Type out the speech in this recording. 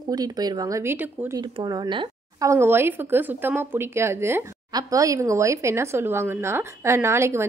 கூட்டிகிட்டு போயிடுவாங்க. வீட்டுக்கு கூட்டிகிட்டு போனோடனே அவங்க ஒய்ஃபுக்கு சுத்தமாக பிடிக்காது. அப்போ இவங்க ஒய்ஃப் என்ன சொல்லுவாங்கன்னா, நாளைக்கு வந்து.